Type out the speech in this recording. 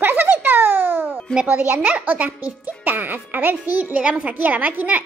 ¡Corazoncito! Me podrían dar otras pistitas. A ver si le damos aquí a la máquina.